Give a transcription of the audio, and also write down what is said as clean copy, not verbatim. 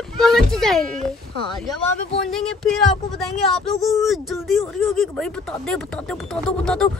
पहुंच जाएंगे। हाँ, जब वहाँ पे पहुंचेंगे फिर आपको बताएंगे। आप लोगों को जल्दी हो रही होगी कि भाई बता दे बता दो बता दो बता दो।